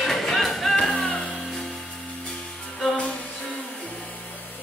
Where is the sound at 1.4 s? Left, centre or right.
Centre.